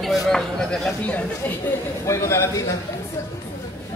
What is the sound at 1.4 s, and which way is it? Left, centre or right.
Speech, left.